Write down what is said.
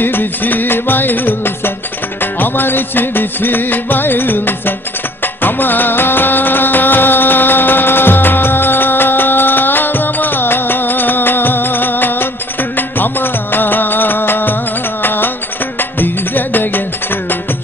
İçip içip ayrılsan, aman içip içip ayrılsan, aman aman aman bize de gel.